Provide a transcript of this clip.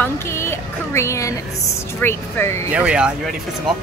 Funky Korean street food. Yeah, we are. You ready for some